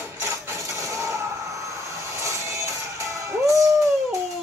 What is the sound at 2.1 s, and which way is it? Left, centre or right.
Music, right.